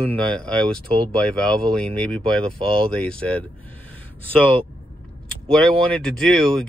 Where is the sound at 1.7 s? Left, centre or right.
Centre.